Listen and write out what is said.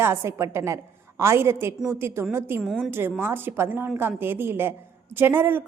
ஆசைப்பட்டனர். 1893 March 14ஆம் தேதியில் general.